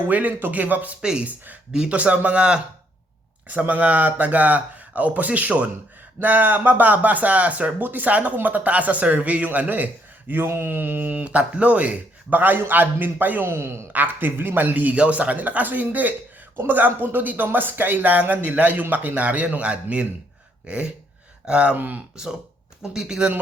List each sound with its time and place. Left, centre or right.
0.1 s speech: right
1.7 s speech: centre
2.0 s a man's voice: right
6.1 s speech: right
10.4 s speech: right
13.5 s a man's voice: right
13.9 s a man's voice: right
21.8 s speech: right
22.1 s speech: centre